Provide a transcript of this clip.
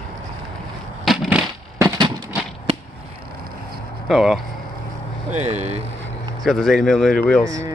Oh well. Hey. It's got those 80 millimeter wheels.